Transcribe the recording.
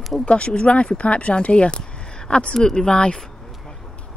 Oh gosh, it was rife with pipes round here. Absolutely rife.